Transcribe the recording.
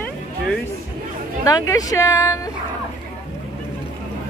Tschüss. Dankeschön.